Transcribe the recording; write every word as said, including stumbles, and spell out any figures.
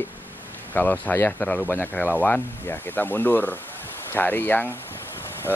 Kalau saya terlalu banyak relawan, ya kita mundur, cari yang.